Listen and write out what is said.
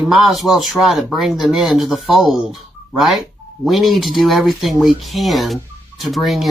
Might as well try to bring them into the fold, right? We need to do everything we can to bring